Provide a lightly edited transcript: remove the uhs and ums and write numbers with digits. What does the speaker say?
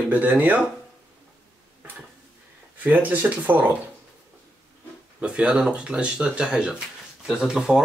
البدنية فيها ثلاثة الفروض، ما فيها لا نقطة الأنشطة حتى حاجة، ثلاثة الفروض.